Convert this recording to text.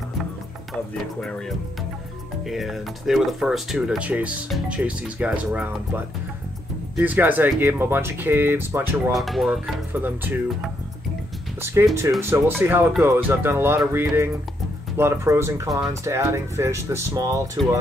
of the aquarium. And they were the first two to chase these guys around. But these guys, I gave them a bunch of caves, bunch of rock work for them to escape to. So we'll see how it goes. I've done a lot of reading, a lot of pros and cons to adding fish this small to